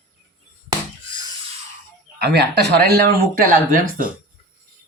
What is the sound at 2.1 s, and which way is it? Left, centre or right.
Speech, right.